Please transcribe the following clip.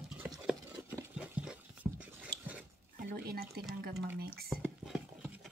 Haluin natin hanggang ma-mix.